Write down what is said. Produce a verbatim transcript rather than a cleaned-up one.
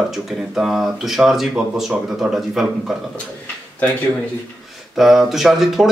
کر چکے نیں۔ تاں تشار جی، بہت بہت سواگت ہے تہاڈا جی، welcome کردا تہاڈا جی۔ Thank you جی۔ تاں تشار جی، تھوڑے۔